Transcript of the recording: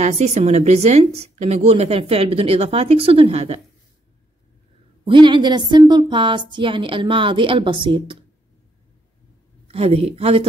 يسمونه present. لما يقول مثلا فعل بدون إضافات يقصدون هذا. وهنا عندنا simple past، يعني الماضي البسيط. هذه.